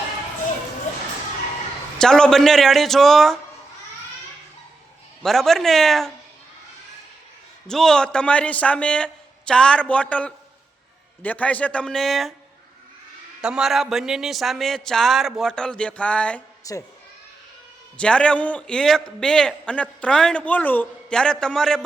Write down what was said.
ચાલો, બંને રેડી છો? બરાબર ને? જુઓ, તમારી સામે ચાર બોટલ દેખાય છે તમને? તમારા બંનેની સામે ચાર બોટલ દેખાય છે. જ્યારે હું 1, 2 અને 3 બોલું ત્યારે તમારે.